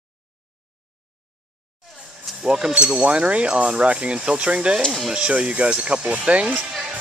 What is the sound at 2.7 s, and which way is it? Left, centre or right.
Speech, right.